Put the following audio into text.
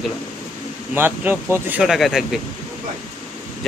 এগুলো মাত্র 2500 টাকায় থাকবে।